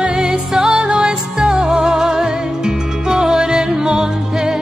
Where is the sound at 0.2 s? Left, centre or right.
Centre.